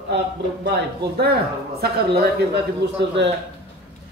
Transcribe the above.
Ak bir maýyp boldy. Sakarlar äkidip äkidip uçdurdy.